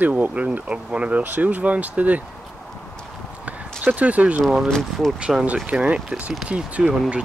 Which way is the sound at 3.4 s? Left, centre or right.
Right.